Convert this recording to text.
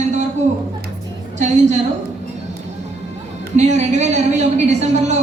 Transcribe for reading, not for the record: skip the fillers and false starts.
వరకు చదివించారు. నేను 2021 డిసెంబర్లో.